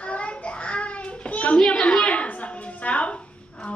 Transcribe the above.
Come here, come here. Saw?